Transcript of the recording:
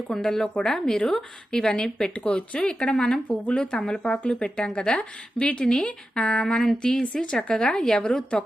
కుండల్లో కూడా మీరు ఇవన్నీ పెట్టుకోవచ్చు. ఇక్కడ మనం పువ్వులు తమలపాకులు పెట్టాం కదా, వీటిని మనం తీసి చక్కగా ఎవరు